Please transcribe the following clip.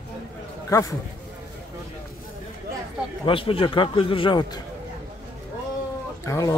Kafu? Gospođa, kako izdržavate? Alo?